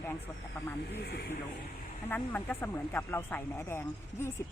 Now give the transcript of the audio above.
แดงสดประมาณ 20 กิโลเพราะนั้นมันก็เสมือนกับเราใส่แหนแดง 20